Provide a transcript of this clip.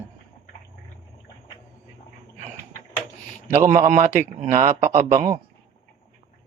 Naku mga kamatik, napakabango.